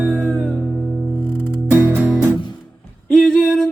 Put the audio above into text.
이제는.